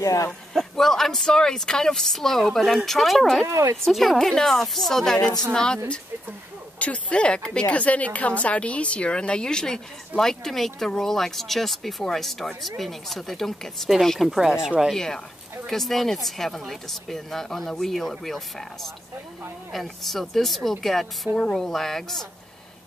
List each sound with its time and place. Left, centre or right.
0.0 s speech: left
0.5 s speech: centre
3.4 s speech: right
3.8 s a woman's voice: centre
6.8 s a woman's voice: left; by 14.3 s centre
14.3 s speech: centre
14.9 s a woman's voice: centre